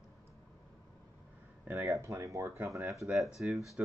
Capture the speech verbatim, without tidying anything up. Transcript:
And I got plenty more coming after that too. Still.